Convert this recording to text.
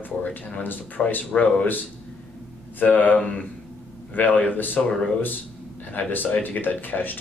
For it, and when the price rose, the value of the silver rose, and I decided to get that cashed.